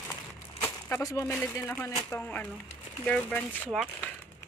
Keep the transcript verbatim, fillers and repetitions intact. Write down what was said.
Tapos bumili din ako nitong ano, Bear Brand Swak.